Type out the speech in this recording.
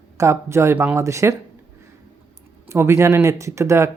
Cup জয় বাংলাদেশের। অভিযানে নেতৃত্ব দেওয়া।